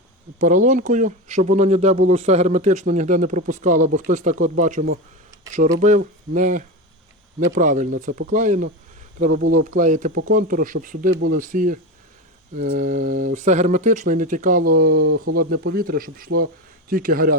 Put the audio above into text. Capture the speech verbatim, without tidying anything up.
Поролонкою, щоб воно ніде було все герметично, ніде не пропускало, бо хтось так от бачимо, що робив, не, неправильно це поклеєно. Треба було обклеїти по контуру, щоб сюди були всі, е, все герметично і не тікало холодне повітря, щоб йшло тільки гаряче.